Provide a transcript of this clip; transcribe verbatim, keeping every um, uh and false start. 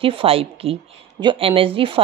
Five की। जो M S D.